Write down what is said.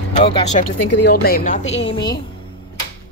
Oh gosh, I have to think of the old name, not the Amy.